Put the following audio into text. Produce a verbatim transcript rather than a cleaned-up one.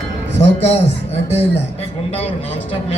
ಸಾವಕಾಶ, ಅಡ್ಡೆ ಇಲ್ಲ. ಗುಂಡವ್ರು non stop.